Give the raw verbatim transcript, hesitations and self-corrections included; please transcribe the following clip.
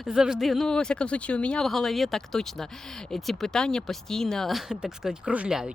Завжди, ну, во всяком случае, у меня в голове так точно ці питання постійно, так сказать, кружляють.